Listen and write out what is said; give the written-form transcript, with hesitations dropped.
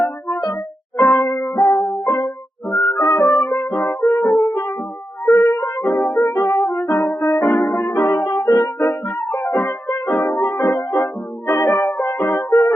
(no speech)